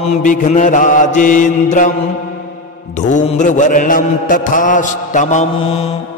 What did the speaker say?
विघ्नराजेन्द्रं धूम्रवर्णं तथाष्टमम्।